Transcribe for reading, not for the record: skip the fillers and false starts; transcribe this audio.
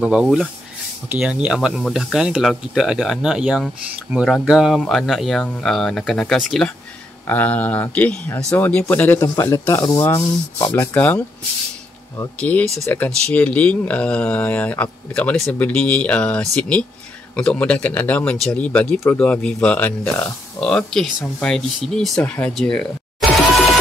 Berbau lah. Okey, yang ni amat memudahkan kalau kita ada anak yang meragam, anak yang nakal-nakal sikit lah. Okey, so dia pun ada tempat letak ruang pak belakang. Okey, so saya akan share link dekat mana saya beli seat ni untuk memudahkan anda mencari bagi Perodua Viva anda. Okey, sampai di sini sahaja.